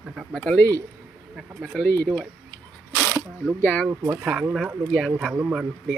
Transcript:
นะครับแบตเตอรี่นะครับแบตเตอรี่ด้วย ลูกยางหัวถังนะฮะลูกยางถังน้ำมันเปลี่ยน